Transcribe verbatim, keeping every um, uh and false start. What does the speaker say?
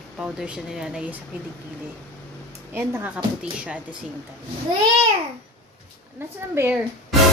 Powder siya nilalagay sa kilikili. And nakakaputi siya at the same time. Where? Nasaan ang bear?